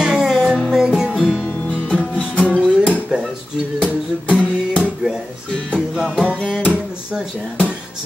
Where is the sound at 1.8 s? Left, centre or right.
Left.